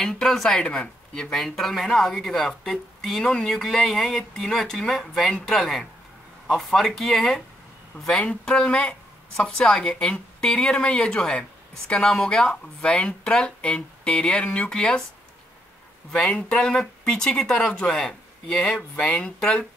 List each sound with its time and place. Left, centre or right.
0.0 s speech: centre
16.1 s speech: centre